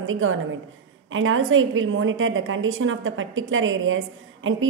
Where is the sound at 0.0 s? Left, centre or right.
Right.